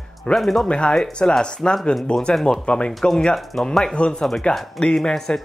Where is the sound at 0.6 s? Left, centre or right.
Left.